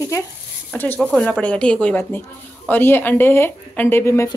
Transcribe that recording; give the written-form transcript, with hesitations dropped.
ठीक है। अच्छा, इसको खोलना पड़ेगा, ठीक है, कोई बात नहीं। और ये अंडे है, अंडे भी मैं।